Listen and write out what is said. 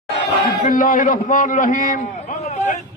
বিসমিল্লাহির রহমানির রহিম।